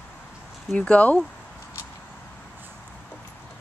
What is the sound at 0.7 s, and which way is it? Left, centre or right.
Speech, left.